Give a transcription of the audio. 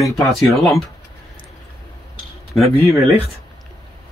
Ik plaats hier een lamp. Dan hebben we hier weer licht.